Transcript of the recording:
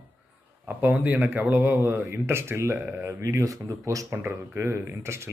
அப்போ வந்து எனக்கு அவ்வளோவா இன்ட்ரெஸ்ட் இல்லை, வீடியோஸ் வந்து போஸ்ட் பண்ணுறதுக்கு இன்ட்ரெஸ்ட்.